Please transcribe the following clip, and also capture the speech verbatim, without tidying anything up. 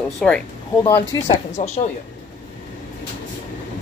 Sorry, hold on two seconds, I'll show you.